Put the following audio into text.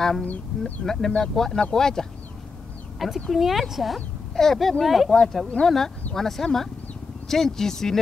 Nakuacha. Ati kuniacha? Eh, babe, mimi Why? Nakuacha. Unaona wanasema change is.